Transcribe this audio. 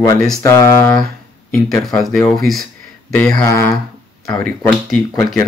Igual esta interfaz de Office deja abrir cualquier